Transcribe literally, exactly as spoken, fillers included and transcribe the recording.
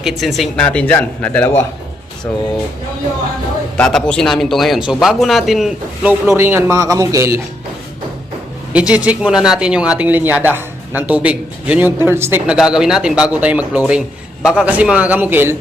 Kitchen sink natin dyan na dalawa. So, tatapusin namin to ngayon. So, bago natin flow flooringan mga kamungkil, i-check muna natin yung ating linyada ng tubig. Yun yung third step na gagawin natin bago tayo mag-flooring. Baka kasi mga kamungkil,